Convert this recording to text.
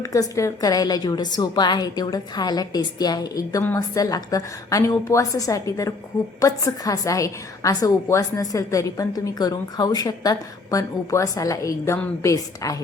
Custard करायला जेवढं सोपं आहे तेवढं खायला टेस्टी आहे, एकदम मस्त लागतं आणि उपवासासाठी तर खूपच खास आहे. असं उपवास नसेल तरी पण तुम्ही करून खाऊ शकतात, पण उपवासाला एकदम बेस्ट आहे.